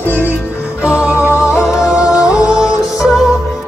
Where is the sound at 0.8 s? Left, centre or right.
Right.